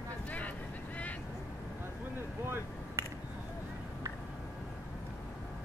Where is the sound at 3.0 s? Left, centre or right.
Right.